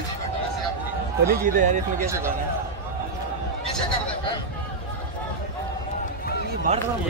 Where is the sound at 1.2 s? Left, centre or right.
Right.